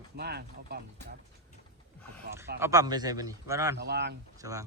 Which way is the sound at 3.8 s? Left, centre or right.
Right.